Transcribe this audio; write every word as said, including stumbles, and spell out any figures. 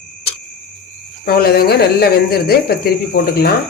அவ்வளோதாங்க, நல்லா வெந்துடுது. இப்போ திருப்பி போட்டுக்கலாம்.